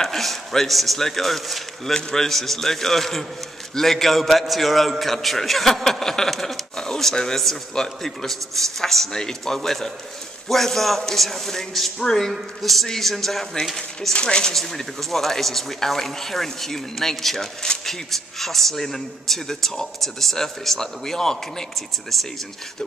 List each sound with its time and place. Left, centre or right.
0.0 s a man's voice: centre
2.0 s speech: left
2.2 s a man's voice: centre
14.2 s a man's voice: centre